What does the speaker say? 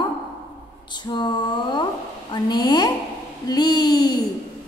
છ અને લી.